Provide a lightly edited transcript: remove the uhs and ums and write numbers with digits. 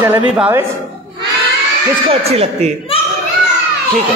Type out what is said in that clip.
जलेबी ભાવે? किसको अच्छी लगती है? ठीक है।